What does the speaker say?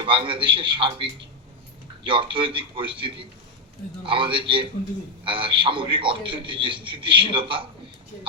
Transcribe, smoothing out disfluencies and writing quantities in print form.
বাংলাদেশের সার্বিক যে অর্থনৈতিক পরিস্থিতি, আমাদের যে সামগ্রিক অর্থনৈতিক যে স্থিতিশীলতা।